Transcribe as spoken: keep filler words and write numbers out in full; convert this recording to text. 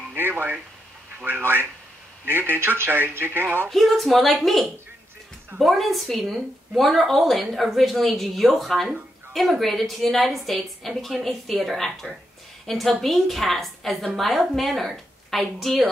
呢位回來，你哋出世自己好。 He looks more like me. Born in Sweden, Warner Oland, originally Johan, immigrated to the United States and became a theater actor, until being cast as the mild-mannered, ideal.